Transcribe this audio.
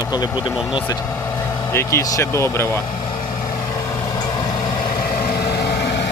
Коли будемо вносити якісь ще добрива.